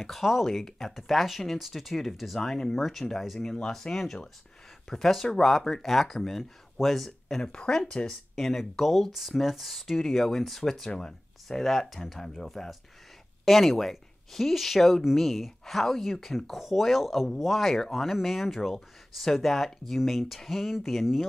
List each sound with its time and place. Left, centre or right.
0.0 s speech: centre
3.3 s speech: centre
7.5 s speech: centre
8.4 s speech: centre
11.4 s speech: centre